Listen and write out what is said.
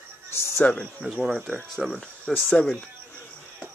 7. There's one right there. 7. There's 7.